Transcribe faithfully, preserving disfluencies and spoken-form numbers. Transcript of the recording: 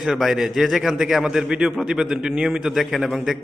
বাইরে যে যেখান থেকে আমাদের ভিডিও প্রতিবেদনটি নিয়মিত দেখেন এবং দেখতে।